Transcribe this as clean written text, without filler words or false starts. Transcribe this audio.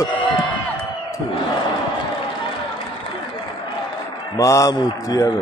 Mamu ti jebem.